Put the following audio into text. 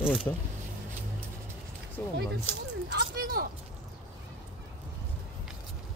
썩었어? 거의 다 썩었는데. 아, 뜨거!